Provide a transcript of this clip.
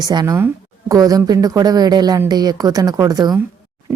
వేసాను. గోధుమ పిండి కూడా వేడేలాండి, ఎక్కువ తినకూడదు.